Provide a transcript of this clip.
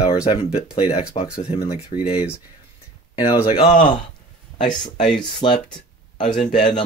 Hours. I haven't played Xbox with him in like 3 days. And I was like, oh, I slept. I was in bed and I'm